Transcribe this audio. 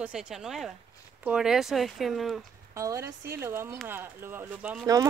Cosecha nueva. Por eso es que no. Ahora sí lo vamos a.